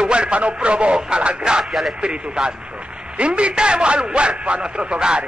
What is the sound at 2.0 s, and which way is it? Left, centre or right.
A man's voice, right.